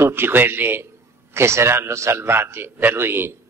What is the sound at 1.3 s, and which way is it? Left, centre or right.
A man's voice, right.